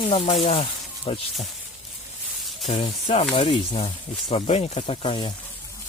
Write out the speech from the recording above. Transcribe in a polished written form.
Моя, бачите, корінцями різна і слабенька така є.